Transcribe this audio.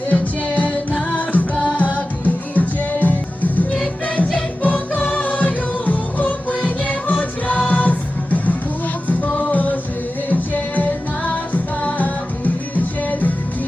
Nasz Zbawiciel. Niech ten dzień pokoju upłynie choć raz. Bóg Stworzyciel, nasz Zbawiciel.